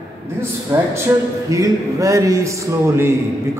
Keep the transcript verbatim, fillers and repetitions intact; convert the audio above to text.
This fracture healed very slowly.